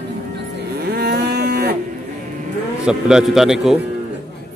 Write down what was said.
11 juta nego.